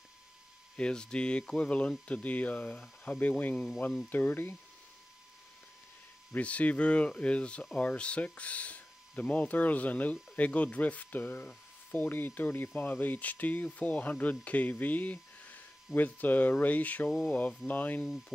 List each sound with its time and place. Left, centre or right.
0.7 s speech: centre; by 4.6 s left
6.3 s speech: centre